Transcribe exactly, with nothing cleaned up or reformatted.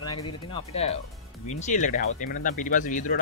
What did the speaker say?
එක දීලා තිනවා. අපිට වින්ඩ්ෂීල්ඩ් එකට ආවොත් එහෙම නැත්නම් පිටිපස්සේ වීදුරුවට.